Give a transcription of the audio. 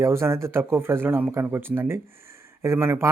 House అనేది తక్కువ ప్రైస్లో అమ్మకానికి వచ్చిందండి. ఇది మనకి.